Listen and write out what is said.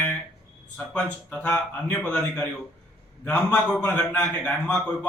સરપંચ તથા અન્ય પદાધિકારીઓ ગામમાં કોઈ પણ ઘટના કે ગામમાં કોઈ પણ